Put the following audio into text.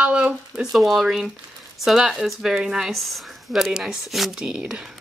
Hollow is the Walrein. So that is very nice. Very nice indeed.